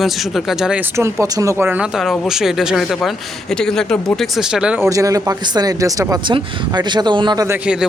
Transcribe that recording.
সুতোর কাজ। যারা স্টোন পছন্দ করে না তারা অবশ্যই এই ড্রেসটা নিতে পারেন। এটা কিন্তু একটা বুটিক্স স্টাইলের অরিজিনালি পাকিস্তানি ড্রেসটা পাচ্ছেন। আর এটার সাথে ওড়নাটা দেখিয়ে দেবো।